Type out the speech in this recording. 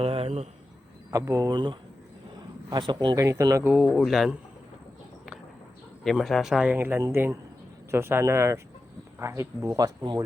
Ano, abono. Kaso kung ganito nag-uulan, eh masasayang lang din. So sana kahit bukas umulan.